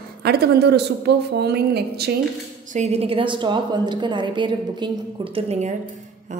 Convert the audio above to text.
அடுத்து வந்து ஒரு super forming neck chain. So இது இன்றைக்கி தான் ஸ்டாக் வந்திருக்கு. நிறைய பேர் புக்கிங் கொடுத்துருந்தீங்க.